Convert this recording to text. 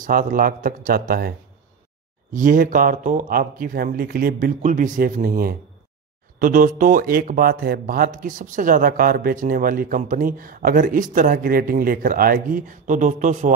7 लाख तक जाता है। यह कार तो आपकी फैमिली के लिए बिल्कुल भी सेफ नहीं है। तो दोस्तों एक बात है, भारत की सबसे ज़्यादा कार बेचने वाली कंपनी अगर इस तरह की रेटिंग लेकर आएगी तो दोस्तों।